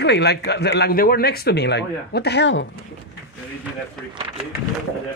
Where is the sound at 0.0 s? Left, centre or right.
Left.